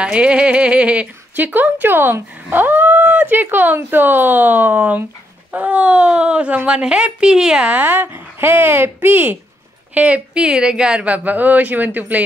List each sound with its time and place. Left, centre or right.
0.0 s speech: centre